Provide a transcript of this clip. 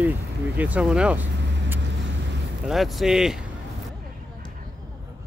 We get someone else. Let's see.